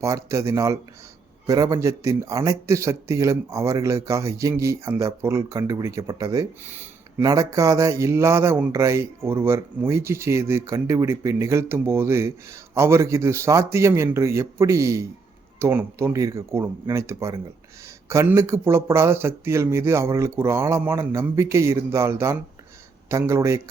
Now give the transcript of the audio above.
பார்த்ததினால் பிரபஞ்சத்தின் அனைத்து சக்திகளும் அவர்களுக்காக இயங்கி அந்த பொருள் கண்டுபிடிக்கப்பட்டது. நடக்காத இல்லாத ஒன்றை ஒருவர் முயற்சி செய்து கண்டுபிடிப்பை நிகழ்த்தும் போது அவருக்கு இது சாத்தியம் என்று எப்படி தோன்றியிருக்கக்கூடும் நினைத்து பாருங்கள். கண்ணுக்கு புலப்படாத சக்திகள் மீது அவர்களுக்கு ஒரு ஆழமான நம்பிக்கை இருந்தால்தான் தங்களுடைய.